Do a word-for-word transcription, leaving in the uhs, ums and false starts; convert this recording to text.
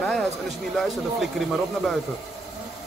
Mijn huis en als je niet luistert, dan flikker je maar op naar buiten.